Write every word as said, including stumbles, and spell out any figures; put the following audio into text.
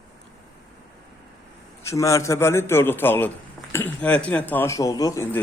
İki mərtəbəli, dörd otaqlıdır. Həyəti ilə tanış olduq. İndi.